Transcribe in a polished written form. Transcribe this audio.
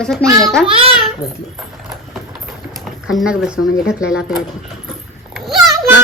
बसत नाहीये का? खन्नक बसव, म्हणजे ढकलायला आपल्याला.